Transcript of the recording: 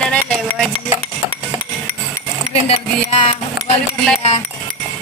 नायलाय माबायदि। ग्राइन्डार गैया, उवाल गैया।